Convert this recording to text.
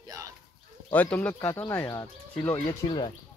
और तुम लोग काटो ना यार, छीलो, ये छील रहा है।